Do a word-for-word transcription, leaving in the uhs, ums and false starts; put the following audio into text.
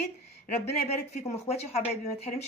ربنا يبارك فيكم اخواتي وحبايبي، ما تحرمش.